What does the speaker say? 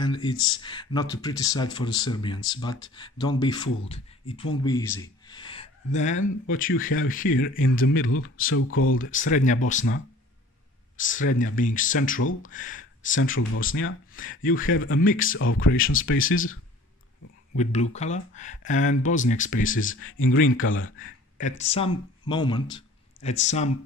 It's not a pretty sight for the Serbians, but don't be fooled, it won't be easy. Then what you have here in the middle, so-called Srednja Bosna, Srednja being central, central Bosnia, you have a mix of Croatian spaces with blue color and Bosniak spaces in green color. At some moment, at some